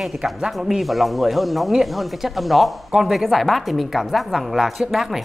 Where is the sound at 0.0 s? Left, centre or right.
Centre.